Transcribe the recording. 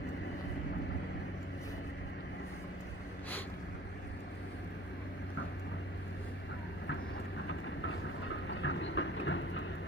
(no speech)